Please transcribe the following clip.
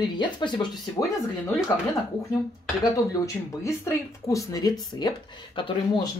Привет, спасибо, что сегодня заглянули ко мне на кухню. Приготовлю очень быстрый, вкусный рецепт, который можно